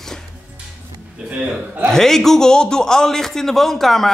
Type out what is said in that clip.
TV ook. Hey Google, doe alle lichten in de woonkamer.